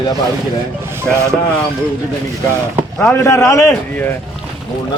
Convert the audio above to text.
அதான் போய் விட்டுட்டேன் இன்னைக்கு. ராலுடா ராலு. 3 நாள்.